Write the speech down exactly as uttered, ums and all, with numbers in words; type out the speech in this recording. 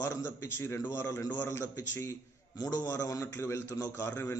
వారం తప్పించి రెండు వారాలు, రెండు వారాలు తప్పించి మూడో వారం అన్నట్లుగా వెళ్తున్నావు, కారణం.